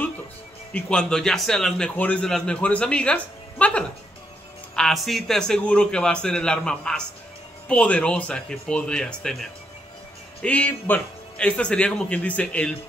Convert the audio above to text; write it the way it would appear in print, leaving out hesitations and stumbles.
Y cuando ya sean las mejores de las mejores amigas, mátala. Así te aseguro que va a ser el arma más poderosa que podrías tener. Y bueno, este sería como quien dice el